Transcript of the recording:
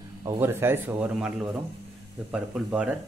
ஒவ்வொரு சைஸ் ஒவ்வொரு மாடல் வரும். இது பர்பிள் பார்டர்.